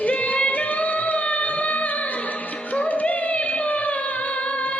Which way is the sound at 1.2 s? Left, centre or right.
Left.